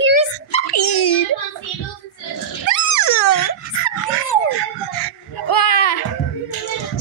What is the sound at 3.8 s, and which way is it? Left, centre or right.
Dog, left.